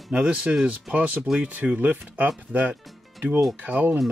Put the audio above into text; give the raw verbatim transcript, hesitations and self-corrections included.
Now this is possibly to lift up that dual cowl in the